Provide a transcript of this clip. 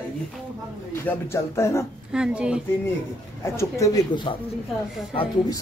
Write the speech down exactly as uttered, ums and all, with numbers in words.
जब चलता है ना। हाँ जी। बत्ती नहीं है। चुकते भी को साथ। हाँ, तू भी।